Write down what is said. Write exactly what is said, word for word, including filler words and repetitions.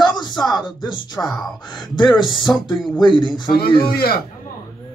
Other side of this trial, there is something waiting for you. Hallelujah.